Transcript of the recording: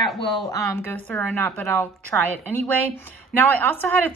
That will go through or not, but I'll try it anyway. Now I also had a